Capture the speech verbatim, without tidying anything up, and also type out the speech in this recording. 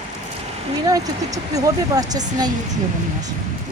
İnan ki küçük bir hobi bahçesine yetiyor bunlar.